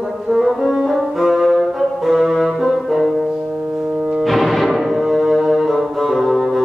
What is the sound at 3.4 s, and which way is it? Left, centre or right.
Music, centre.